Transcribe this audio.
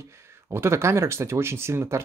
Вот эта камера, кстати, очень сильно торчит.